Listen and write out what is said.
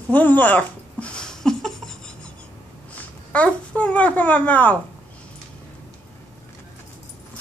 Too much. There's too much in my mouth.